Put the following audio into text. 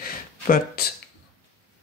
But.